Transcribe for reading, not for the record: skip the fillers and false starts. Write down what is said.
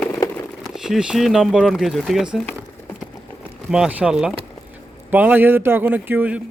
শিশি নাম্বার 1 খেজুর, ঠিক আছে, মাশাআল্লাহ। বাংলা খেজুরটা এখনো কেউ।